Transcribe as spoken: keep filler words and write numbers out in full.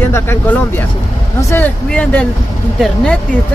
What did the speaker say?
Acá en Colombia. No se descuiden del internet y